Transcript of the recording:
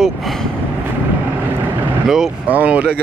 Nope. Nope. I don't know what that guy.